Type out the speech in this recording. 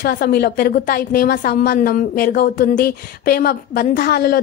విశ్వాసం మీలో పెరుగుతాయి. ప్రేమ సంబంధం మెరుగవుతుంది. ప్రేమ బంధాలలో.